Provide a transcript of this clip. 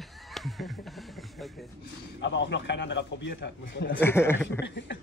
Okay. Aber auch noch kein anderer probiert hat, muss man dazu sagen.